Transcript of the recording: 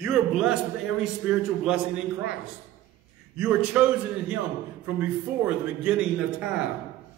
You are blessed with every spiritual blessing in Christ. You are chosen in Him from before the beginning of time.